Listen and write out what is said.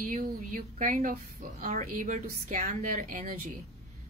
You kind of are able to scan their energy.